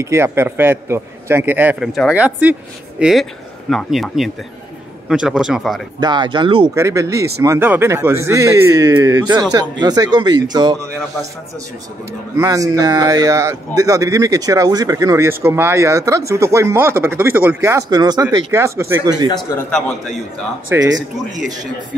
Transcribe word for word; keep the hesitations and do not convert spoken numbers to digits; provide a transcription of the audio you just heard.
Ikea, perfetto. C'è anche Efrem, ciao ragazzi. E no, niente, niente. Non ce la possiamo fare. Dai Gianluca, eri bellissimo, andava bene così. Non cioè, cioè, non sei convinto? Non era abbastanza su, secondo me. Mannaia. De- no, devi dirmi che c'era Usi perché io non riesco mai a... Tra l'altro sono venuto qua in moto perché ti ho visto col casco e nonostante sì. il casco sei così. Sai Il casco in realtà a volte aiuta. Sì. Cioè, se tu riesci a